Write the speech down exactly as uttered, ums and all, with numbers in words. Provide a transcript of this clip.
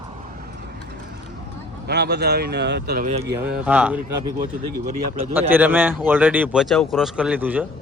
ઘણા બધા આવીને અત્યારે વયા ગયા. હવે હા. વળી ટ્રાફિક ઓછું થઈ ગયું, વળી આપણે જોઈએ. અત્યારે અમે ઓલરેડી ભચાઉ ક્રોસ કરી લીધું છે.